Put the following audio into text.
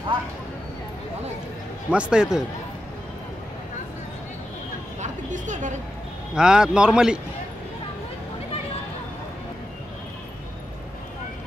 मस्त येतोय. हा, नॉर्मली.